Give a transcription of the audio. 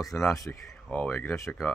Posle naših grešaka.